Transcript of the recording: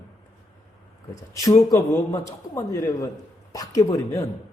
그렇죠. 주어과 보어만 조금만 여러분 바뀌어버리면.